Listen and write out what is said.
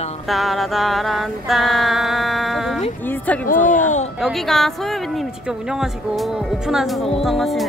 따라다란딴. 인스타 감성이야. 여기가 소유비님이 직접 운영하시고 오픈하셔서 운영하시는.